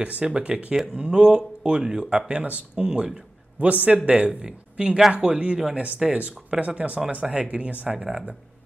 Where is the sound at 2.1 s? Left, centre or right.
Right.